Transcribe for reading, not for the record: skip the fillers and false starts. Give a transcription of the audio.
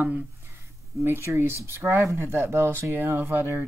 Make sure you subscribe and hit that bell so you get notified every